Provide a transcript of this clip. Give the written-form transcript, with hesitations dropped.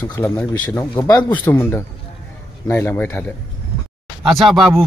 खालामनानै बिसोरनाव गोबां बुस्थु मोनदों, नायलांबाय थादो। आচ্ছা बाबु।